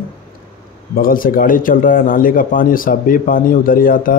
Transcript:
बगल से गाड़ी चल रहा है, नाले का पानी सब भी पानी उधर ही आता है।